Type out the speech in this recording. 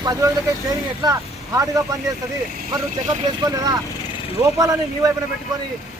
10 రోజులకే స్టీరింగ్ ఎట్లా హార్డ్గా పనిచేస్తుంది? మరి నువ్వు చెకప్ చేసుకోలేదా? లోపాలని నీ వైపున పెట్టుకొని.